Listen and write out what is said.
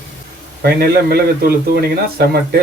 ஃபைனலாக மிளகுத்தூள் தூவினீங்கன்னா செம்ம.